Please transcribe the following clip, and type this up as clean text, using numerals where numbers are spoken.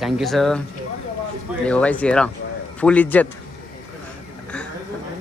Thank you sir. देखो भाई चेहरा फुल इज्जत।